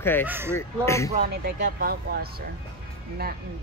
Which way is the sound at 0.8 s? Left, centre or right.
Centre.